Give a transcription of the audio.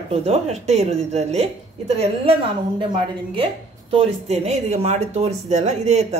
ಕಟ್ಟೋದು ಅಷ್ಟೇ ಇರೋದು ಇದರಲ್ಲಿ. ಈ ಥರ ಎಲ್ಲ ನಾನು ಉಂಡೆ ಮಾಡಿ ನಿಮಗೆ ತೋರಿಸ್ತೇನೆ. ಇದೀಗ ಮಾಡಿ ತೋರಿಸಿದೆಲ್ಲ ಇದೇ ಥರ.